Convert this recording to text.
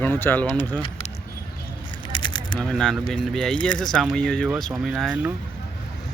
ઘણું ચાલવાનું છે. અમે નાનું બેન બી આવી ગયા છે સામૈયો જોવા સ્વામિનારાયણનો.